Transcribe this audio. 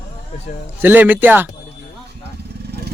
चले मित्या.